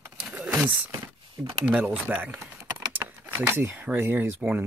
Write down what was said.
His medals back. So you see right here, he's born in